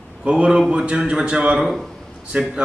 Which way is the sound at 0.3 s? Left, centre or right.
Centre.